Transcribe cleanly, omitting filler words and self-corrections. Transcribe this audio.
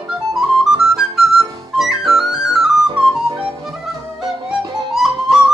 (no speech)